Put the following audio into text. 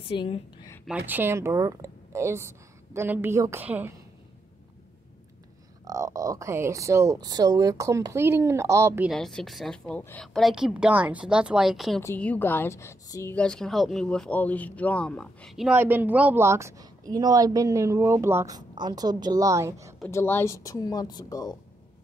My chamber is gonna be okay. Okay, so we're completing an obby that is successful, but I keep dying, so that's why I came to you guys, so you guys can help me with all this drama. You know, I've been in Roblox until July, but July's 2 months ago.